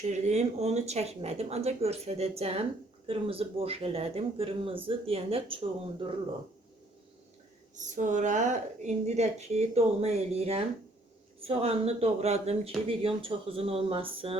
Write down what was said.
Bişirdim, onu çəkmədim. Ancaq göstərəcəm. Qırmızı borş elədim. Qırmızı deyəndə çuğundurlu. Sonra indi də ki dolma eləyirəm. Soğanını doğradım ki, videom çox uzun olmasın.